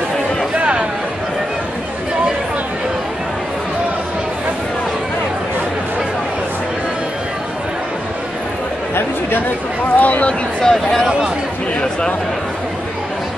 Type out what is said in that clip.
Haven't you done this before? Oh, look, it's Shadowhawk. Yes, I.